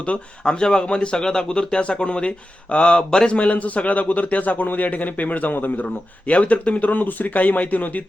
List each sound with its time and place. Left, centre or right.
0.0 s speech: left
3.1 s speech: centre
3.3 s speech: left
5.8 s speech: left